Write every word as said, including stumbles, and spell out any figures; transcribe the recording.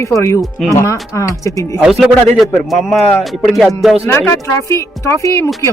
For you అమ్మ ఆ, చెప్పింది. హౌస్ లో కూడా అదే చెప్పారు మా అమ్మ ఇప్పటికీ అద్దె హౌస్. నాకు ఆ ట్రోఫీ ట్రోఫీ ముఖ్యం.